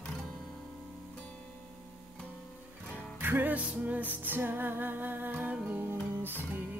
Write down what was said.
Christmas time is here.